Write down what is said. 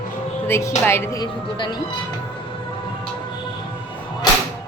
তো দেখি বাইরে থেকে জুতোটা নিই।